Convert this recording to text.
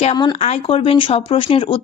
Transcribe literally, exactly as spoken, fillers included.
কেমন আয় করবেন, সব প্রশ্নের।